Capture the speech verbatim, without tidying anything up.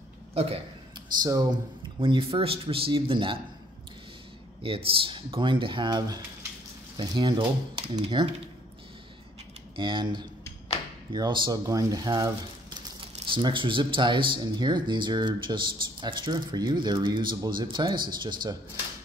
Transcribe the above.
Okay, so when you first receive the net, it's going to have the handle in here, and you're also going to have some extra zip ties in here. These are just extra for you. They're reusable zip ties. It's just a